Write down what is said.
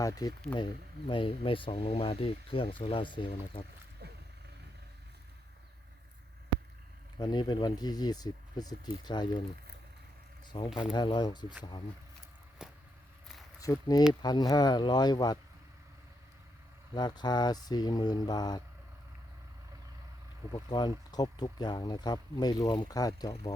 อาทิตย์ไม่ส่องลงมาที่เครื่องโซลาร์เซลล์นะครับ วันนี้เป็นวันที่ 20 พฤศจิกายน 2563 ชุดนี้ 1,500 วัตต์ ราคา 40,000 บาท อุปกรณ์ครบทุกอย่างนะครับ ไม่รวมค่าเจาะบ่อ